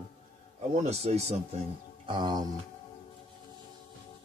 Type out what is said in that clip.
I want to say something.